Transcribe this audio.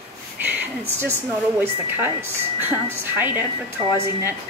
It's just not always the case. I just hate advertising that.